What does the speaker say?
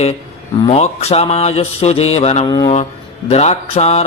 మోక్షమాయుష్యు జీవనం. ద్రాక్ష.